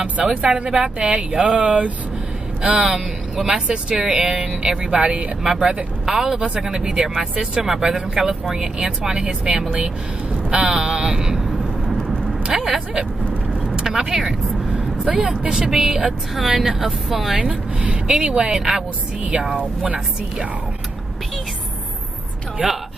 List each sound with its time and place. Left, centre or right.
0.0 s speech: right
0.7 s speech: centre
4.2 s speech: centre
4.8 s speech: right
6.0 s speech: centre
11.1 s speech: centre
12.4 s speech: centre
13.2 s vehicle: right
13.7 s speech: centre
16.1 s speech: centre
17.4 s speech: right
18.5 s speech: centre
19.3 s speech: right